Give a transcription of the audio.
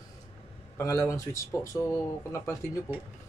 Pangalawang switch po. So kung napansin nyo po,